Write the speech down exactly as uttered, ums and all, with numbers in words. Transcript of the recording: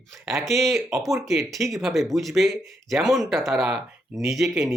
একে অপরকে ঠিকভাবে বুঝবে, যেমনটা তারা নিজেকে।